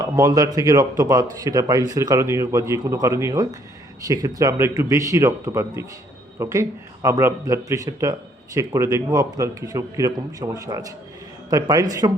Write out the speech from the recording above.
মলদ্বার থেকে রক্তপাত, সেটা পাইলসের কারণেই হোক বা যে কোনো কারণেই হোক, সেক্ষেত্রে আমরা একটু বেশি রক্তপাত দেখি। ওকে, আমরা ব্লাড প্রেশারটা চেক করে দেখব আপনার কীরকম সমস্যা আছে। তাই পাইলস।